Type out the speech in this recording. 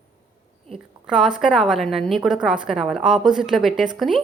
క్రాస్గా రావాలండి, అన్నీ కూడా క్రాస్గా రావాలి. ఆపోజిట్లో పెట్టేసుకుని.